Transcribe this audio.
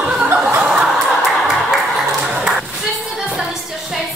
Wszyscy dostaliście 6.